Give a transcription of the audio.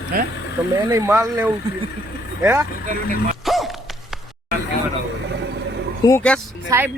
તમે એને માલ ને એવું કહો. હે, હું કેસ? સાહેબ.